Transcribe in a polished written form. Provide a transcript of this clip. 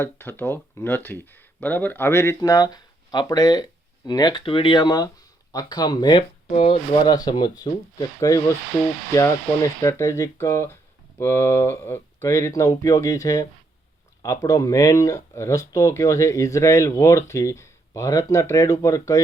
થતો નથી, બરાબર? આવી રીતના આપણે નેક્સ્ટ વિડીયામાં આખા મેપ દ્વારા સમજશું કે કઈ વસ્તુ ક્યાં, કોની સ્ટ્રેટેજિક કઈ રીતના ઉપયોગી છે, આપણો મેન રસ્તો કયો છે, ઇઝરાયલ વોરથી ભારતના ટ્રેડ ઉપર કઈ.